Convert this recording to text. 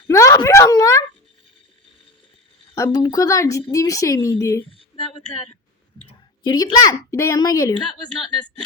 Ne yapıyorsun lan? Abi bu kadar ciddi bir şey miydi? That was that. Yürü git lan. Bir de yanıma geliyor. That was not necessary.